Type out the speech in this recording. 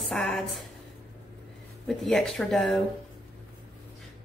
Sides with the extra dough.